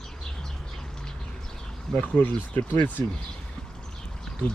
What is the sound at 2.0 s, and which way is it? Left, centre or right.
Speech, left.